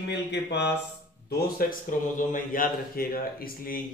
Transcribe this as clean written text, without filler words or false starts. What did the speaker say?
Female के पास दो sex chromosome है, याद रखिएगा, इसलिए।